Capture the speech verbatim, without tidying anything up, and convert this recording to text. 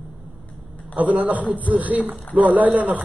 אבל אנחנו צריכים, לא הלילה אנחנו